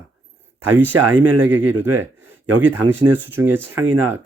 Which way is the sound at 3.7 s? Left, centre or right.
Right.